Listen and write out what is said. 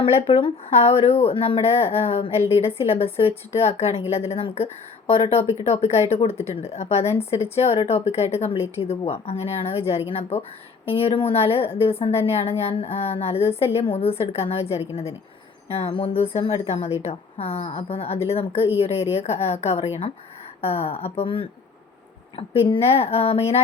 നമ്മളെപ്പോഴും ആ ഒരു നമ്മുടെ LDയുടെ സിലബസ് വെച്ചിട്ട് ആക്കുകയാണെങ്കിൽ അതിൽ നമുക്ക് ഓരോ ടോപ്പിക്കായിട്ട് കൊടുത്തിട്ടുണ്ട്. അപ്പോൾ അതനുസരിച്ച് ഓരോ ടോപ്പിക്കായിട്ട് കംപ്ലീറ്റ് ചെയ്ത് പോവാം, അങ്ങനെയാണ് വിചാരിക്കുന്നത്. അപ്പോൾ ഇനി ഒരു 3-4 ദിവസം തന്നെയാണ് ഞാൻ, 4 ദിവസമല്ലേ, 3 ദിവസം എടുക്കാമെന്നാണ് വിചാരിക്കുന്നതിന്. 3 ദിവസം എടുത്താൽ മതി കേട്ടോ. അപ്പോൾ അതിൽ നമുക്ക് ഈ ഒരു ഏരിയ കവർ ചെയ്യണം. അപ്പം പിന്നെ മെയിനായിട്ട്.